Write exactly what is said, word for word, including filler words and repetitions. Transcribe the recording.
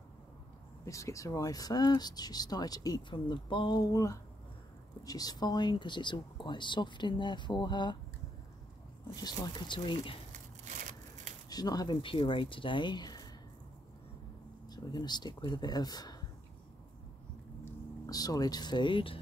Biscuits arrived first. She started to eat from the bowl, which is fine because it's all quite soft in there for her. I just like her to eat. She's not having puree today, so we're gonna stick with a bit of solid food.